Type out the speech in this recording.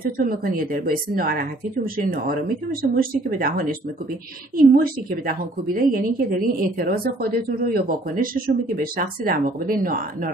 می‌کنه یا داره باعث ناراحتیتون می‌شه، ناآرامیتون می‌شه، مشتی که به دهانش میکوبی. این مشتی که به دهان کوبیدن یعنی که دارین اعتراض خودتون رو یا واکنشش رو می‌دی به شخصی در مقابل.